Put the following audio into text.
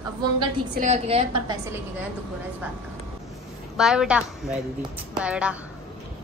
अब वो अंकल ठीक से लगा के गए पर पैसे लेके गए, दुख हो रहा है इस बात का। बाय बेटा। बाय दीदी। बाय बेटा।